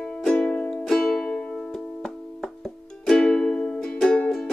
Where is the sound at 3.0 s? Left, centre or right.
Centre.